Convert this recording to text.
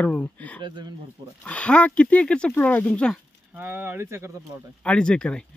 निचऱ्या जमीन भरपूर आहे. हा किती एकरचा प्लॉट आहे तुमचा? हा 2.5 एकरचा प्लॉट आहे. 2.5 एकर आहे.